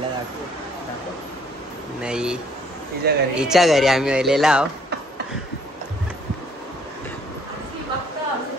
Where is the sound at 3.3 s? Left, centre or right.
Centre.